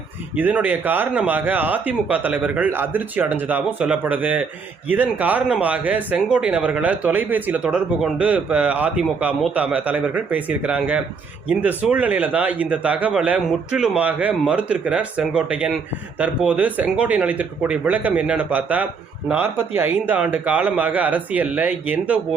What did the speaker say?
இதனுடைய காரணமாக அதிமுக தலைவர்கள் அதிர்ச்சி அடைஞ்சதாகவும் சொல்லப்படுது. இதன் காரணமாக செங்கோட்டையன் அவர்களை தொலைபேசியில் தொடர்பு கொண்டு அதிமுக மூத்த தலைவர்கள் பேசியிருக்கிறாங்க. இந்த சூழ்நிலையில தான் இந்த தகவலை முற்றிலுமாக மறுத்திருக்கிறார் செங்கோட்டையன். தற்போது செங்கோட்டையன் அளித்திருக்கக்கூடிய விளக்கம் என்னன்னு பார்த்தா, 45 ஆண்டு காலமாக அரசியல்ல எந்த